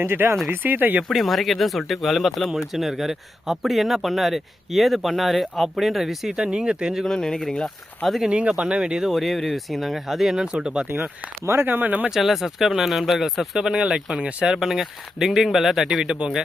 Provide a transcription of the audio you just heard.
செஞ்சுட்டு அந்த விஷயத்தை எப்படி மறைக்கிறதுன்னு சொல்லிட்டு கிளம்பத்தில் முழிச்சுன்னு இருக்காரு. அப்படி என்ன பண்ணார், ஏது பண்ணார் அப்படின்ற விஷயத்தை நீங்கள் தெரிஞ்சுக்கணும்னு நினைக்கிறீங்களா? அதுக்கு நீங்கள் பண்ண வேண்டியது ஒரே ஒரு விஷயம் தாங்க. அது என்னன்னு சொல்லிட்டு பார்த்தீங்கன்னா, மறக்காமல் நம்ம சேனலை சப்ஸ்கிரைப் பண்ண நண்பர்கள் சப்ஸ்கிரைப் பண்ணுங்கள், லைக் பண்ணுங்கள், ஷேர் பண்ணுங்கள், டிங் டிங் பெல்லை தட்டி விட்டு போங்க.